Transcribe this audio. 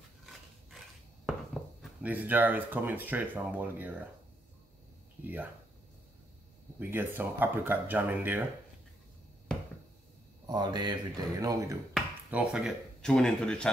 This jar is coming straight from Bulgaria. Yeah. We get some apricot jam in there. All day, every day. You know we do. Don't forget, tune into the channel.